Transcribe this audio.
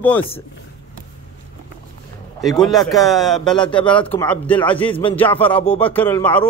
بوس. يقول لك بلدكم عبد العزيز بن جعفر أبو بكر المعروف.